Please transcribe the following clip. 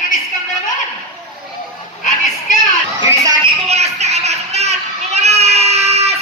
Aniskan na naman. Aniskan. Kurisaki, pumaras, nakapasok na. Pumaras!